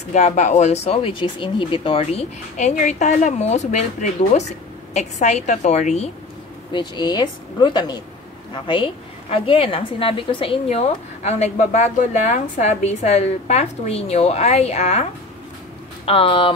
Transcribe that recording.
GABA also, which is inhibitory. And your thalamus will produce excitatory, which is glutamate. Okay? Again, ang sinabi ko sa inyo, ang nagbabago lang sa basal pathway nyo ay ang